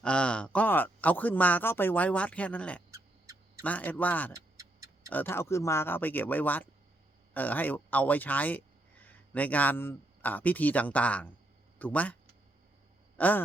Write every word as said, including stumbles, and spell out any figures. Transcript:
เออก็เอาขึ้นมาก็เอาไปไว้วัดแค่นั้นแหละ นะเอ็ดว่า เออถ้าเอาขึ้นมาก็เอาไปเก็บไว้วัด เออให้เอาไว้ใช้ ในการอ่าพิธีต่างๆ ถูกไหม เออ